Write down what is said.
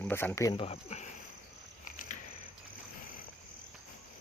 ประสันเพนป่ะครับ